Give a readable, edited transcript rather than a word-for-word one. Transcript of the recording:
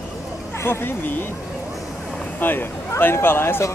Confia em mim. Aí, ó. Tá indo pra lá, é só.